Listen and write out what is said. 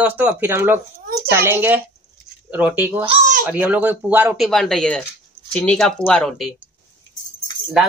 दोस्तों फिर हम लोग चलेंगे रोटी को। और ये हम लोग को पुआ रोटी बन रही है, चीनी का पुआ रोटी। डाल।